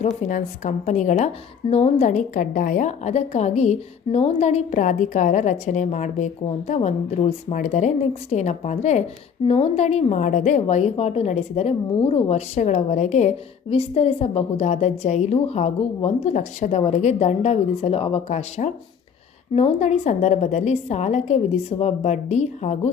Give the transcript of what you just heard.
Finance ಕಂಪನಿಗಳ ನೋಂದಣಿ ಕಡ್ಡಾಯ. ಅದಕ್ಕಾಗಿ ನೋಂದಣಿ ಪ್ರಾಧಿಕಾರ ರಚನೆ ಮಾಡಬೇಕು ಅಂತ ಒಂದು ರೂಲ್ಸ್ ಮಾಡಿದ್ದಾರೆ. ನೆಕ್ಸ್ಟ್ ಏನಪ್ಪ ಅಂದರೆ, ನೋಂದಣಿ ಮಾಡದೆ ವಹಿವಾಟು ನಡೆಸಿದರೆ 3 ವರ್ಷಗಳವರೆಗೆ ವಿಸ್ತರಿಸಬಹುದಾದ ಜೈಲು ಹಾಗೂ 1 ಲಕ್ಷದವರೆಗೆ ದಂಡ ವಿಧಿಸಲು ಅವಕಾಶ. ನೋಂದಣಿ ಸಂದರ್ಭದಲ್ಲಿ ಸಾಲಕ್ಕೆ ವಿಧಿಸುವ ಬಡ್ಡಿ ಹಾಗೂ